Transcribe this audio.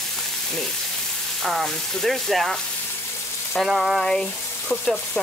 meat. So there's that. And I cooked up some.